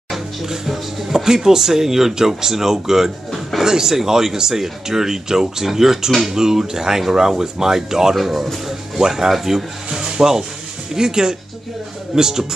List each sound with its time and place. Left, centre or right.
0.5 s speech: centre
9.3 s speech: centre